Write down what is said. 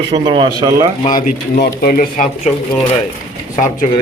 সুন্দর মাশাআল্লাহ। মাদি নটটা হলো সাপ চোখ, দোনোটাই সাপ চোখের।